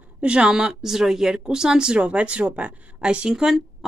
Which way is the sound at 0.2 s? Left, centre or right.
Centre.